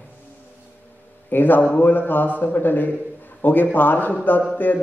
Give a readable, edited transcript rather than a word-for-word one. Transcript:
ඒ නිසා උරුවෙල කාශ්‍යපට ඔහුගේ පාරිශුද්ධත්වය.